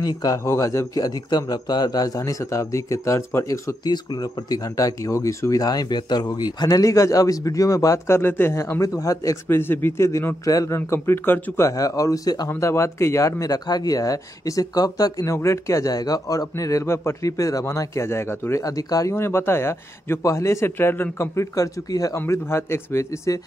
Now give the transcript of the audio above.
का होगा, जबकि अधिकतम रफ्तार राजधानी शताब्दी के तर्ज पर 130 किलोमीटर प्रति घंटा की होगी। सुविधाएं बेहतर होगी। फाइनली गाइस अब इस वीडियो में बात कर लेते हैं अमृत भारत एक्सप्रेस से बीते दिनों trial run complete कर चुका है और उसे अहमदाबाद के यार्ड में रखा गया है। इसे कब तक इनॉग्रेट किया जाएगा और अपने रेलवे पटरी पर रवाना किया जाएगा। तो अधिकारियों ने बताया जो पहले से trial run complete कर चुकी है अमृत भारत एक्सप्रेस, इसे